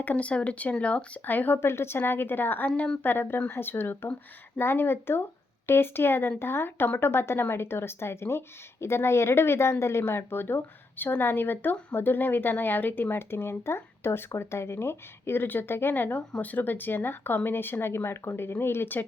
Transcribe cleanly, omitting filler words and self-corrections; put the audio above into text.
Saviruchi vlogs. I hope ಎಲ್ಲರೂ ಚೆನ್ನಾಗಿದ್ದೀರಾ. ಅನ್ನಂ ಪರಬ್ರಹ್ಮ ಸ್ವರೂಪಂ. ನಾನಿವತ್ತು ಟೇಸ್ಟಿಯಾದಂತಹ ಟೊಮೊಟೊ ಬಾತನ್ನು ಮಾಡಿ ತೋರಿಸ್ತಾ ಇದ್ದೀನಿ. ಇದನ್ನು ಎರಡು ವಿಧಾನದಲ್ಲಿ ಮಾಡ್ಬೋದು. ಸೊ ನಾನಿವತ್ತು ಮೊದಲನೇ ವಿಧಾನ ಯಾವ ರೀತಿ ಮಾಡ್ತೀನಿ ಅಂತ ತೋರಿಸ್ಕೊಡ್ತಾ ಇದ್ದೀನಿ. ಇದ್ರ ಜೊತೆಗೆ ನಾನು ಮೊಸರು ಬಜ್ಜಿಯನ್ನು ಕಾಂಬಿನೇಷನ್ ಆಗಿ ಮಾಡ್ಕೊಂಡಿದ್ದೀನಿ. ಇಲ್ಲಿ.